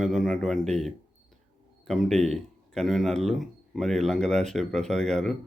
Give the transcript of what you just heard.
మీద ఉన్నటువంటి కమిటీ కన్వీనర్లు మరియు లంకదాసి ప్రసాద్ గారు.